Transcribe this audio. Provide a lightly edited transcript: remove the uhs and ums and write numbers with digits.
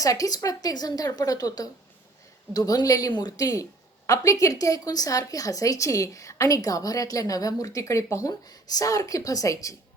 साठीच प्रत्येकजण धडपडत होतं. दुभंगलेली मूर्ती आपली कीर्ती ऐकून सारखी हसायची आणि गाभाऱ्यातल्या नव्या मूर्तीकडे पाहून सारखी फसायची.